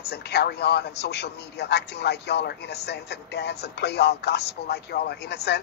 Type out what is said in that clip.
And carry on on social media acting like y'all are innocent and dance and play all gospel like y'all are innocent.